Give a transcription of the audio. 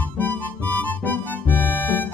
(no speech)